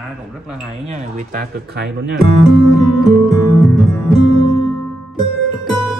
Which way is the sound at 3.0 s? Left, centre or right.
Centre.